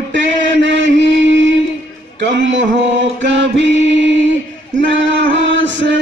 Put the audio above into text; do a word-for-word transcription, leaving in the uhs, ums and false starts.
टूटे नहीं, कम हो कभी ना।